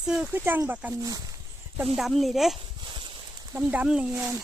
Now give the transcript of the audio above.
ซื้อคือจังบักกัน ดำๆนี่เด้ ดำๆนี่